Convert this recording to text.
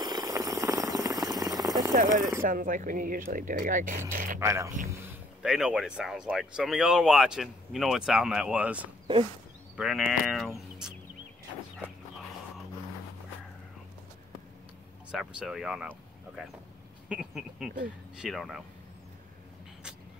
That's not what it sounds like when you usually do it. You're like, I know. They know what it sounds like. Some of y'all are watching. You know what sound that was. Burnout. Cypress Hill, y'all know. Okay. She don't know.